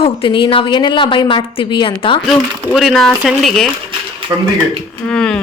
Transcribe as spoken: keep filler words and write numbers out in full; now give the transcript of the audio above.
ಹೋಗ್ತೀನಿ ನಾವು ಏನೆಲ್ಲ ಬೈ ಮಾಡ್ತೀವಿ ಅಂತ. ಇದು ಊರಿನ ಸಂಡಿಗೆ. ಸಂದಿಗೆ. ಹ್ಮ್.